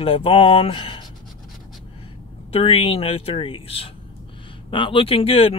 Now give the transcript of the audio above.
Levon. 3, no threes. Not looking good.